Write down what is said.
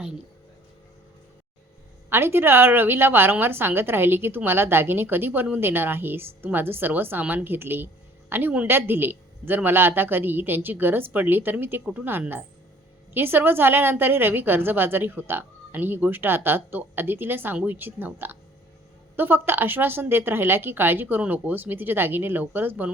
राहिली. आणि ती रवीला वारंवार सांगत राहिली की तू मला दागिने कधी बनवून देणार आहेस? तू माझं सर्व सामान घेतले आणि हुंड्यात दिले. जर मला आता कधी त्यांची गरज पडली तर मी ते कुठून आणणार? हे सर्व झाल्यानंतरही रवी कर्जबाजारी होता आणि ही गोष्ट आता तो अदितीला सांगू इच्छित नव्हता. तो फक्त आश्वासन देत राहिला की काळजी करू नकोस, मी तुझे दागिने लवकरच बनवून.